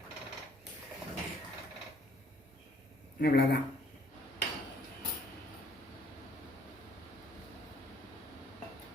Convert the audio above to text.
இவ்வளோதான்.